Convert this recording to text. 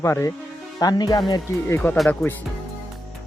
পারে, তার নিকে আমি আর কি এই কথাটা কইছি।